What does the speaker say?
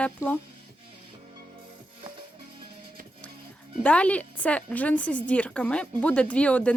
Тепло. Далі це джинси з дірками. Буде дві одиниці.